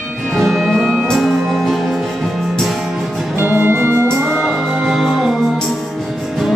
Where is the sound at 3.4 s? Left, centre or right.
Right.